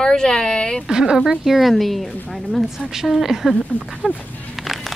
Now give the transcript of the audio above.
Target. I'm over here in the vitamin section and I'm kind of